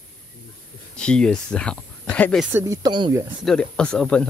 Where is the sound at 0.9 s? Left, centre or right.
Centre.